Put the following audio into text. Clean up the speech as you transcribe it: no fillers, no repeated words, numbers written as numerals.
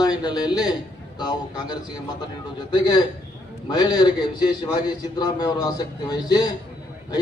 ಹಿನ್ನೆಲೆಯಲ್ಲಿ ತಾವು ಕಾಂಗ್ರೆಸ್ಗೆ ಮತ ನೀಡುವ ಜೊತೆಗೆ ಮಹಿಳೆಯರಿಗೆ ವಿಶೇಷವಾಗಿ ಸಿದ್ದರಾಮಯ್ಯ ಅವರು ಆಸಕ್ತಿ ವಹಿಸಿ.